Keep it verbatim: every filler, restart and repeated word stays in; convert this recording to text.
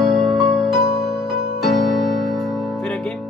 फिर अगे।